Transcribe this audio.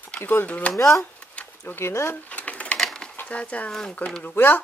이걸 누르면 여기는 짜잔, 이걸 누르고요.